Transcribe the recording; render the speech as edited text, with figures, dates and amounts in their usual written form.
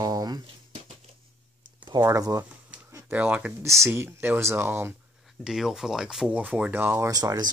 Part of a, they're like a seat. There was a deal for like 4 for $1, so I just